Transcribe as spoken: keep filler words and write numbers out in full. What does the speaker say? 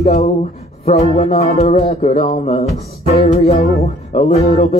Go throw another record on the stereo, a little bit.